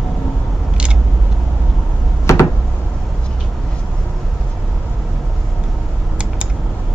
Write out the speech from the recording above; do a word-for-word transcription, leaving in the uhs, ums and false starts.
(no speech)